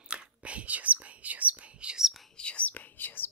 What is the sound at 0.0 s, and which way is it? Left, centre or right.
Whispering, centre.